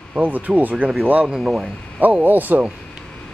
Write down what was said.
Well, the tools are going to be loud and annoying. Oh, also,